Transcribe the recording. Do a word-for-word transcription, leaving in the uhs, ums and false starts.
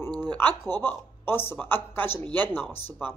Ako ova osoba, ako kažem jedna osoba,